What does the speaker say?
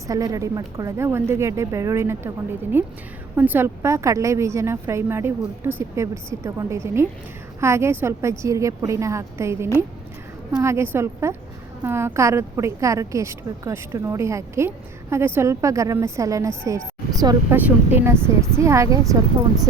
ಮಸಾಲೆ ರೆಡಿ ಮಾಡ್ಕೊಳ್ಳೋದು. ಒಂದು ಗೆಡ್ಡೆ ಬೆಳ್ಳುಳ್ಳಿನ ತೊಗೊಂಡಿದ್ದೀನಿ. ಒಂದು ಸ್ವಲ್ಪ ಕಡಲೆ ಬೀಜನ ಫ್ರೈ ಮಾಡಿ ಹುರಿದು ಸಿಪ್ಪೆ ಬಿಡಿಸಿ ತೊಗೊಂಡಿದ್ದೀನಿ. ಹಾಗೆ ಸ್ವಲ್ಪ ಜೀರಿಗೆ ಪುಡಿನ ಹಾಕ್ತಾಯಿದ್ದೀನಿ. ಹಾಗೆ ಸ್ವಲ್ಪ ಖಾರದ ಪುಡಿ, ಖಾರಕ್ಕೆ ಎಷ್ಟು ಬೇಕೋ ಅಷ್ಟು ನೋಡಿ ಹಾಕಿ. ಹಾಗೆ ಸ್ವಲ್ಪ ಗರಂ ಮಸಾಲೆನ ಸೇರಿಸಿ, ಸ್ವಲ್ಪ ಶುಂಠಿನ ಸೇರಿಸಿ, ಹಾಗೆ ಸ್ವಲ್ಪ ಹುಣಸೆ.